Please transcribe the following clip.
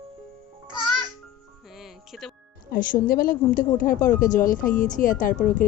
হ্যাঁ, খেতে। আর সন্ধেবেলা ঘুম থেকে ওঠার পর ওকে জল খাইয়েছি, আর তারপর ওকে।